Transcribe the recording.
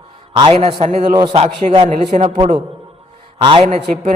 ఆయన సన్నిధిలో సాక్షిగా నిలిచినప్పుడు, ఆయన చెప్పిన